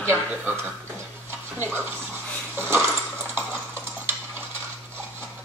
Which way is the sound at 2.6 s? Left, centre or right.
Right.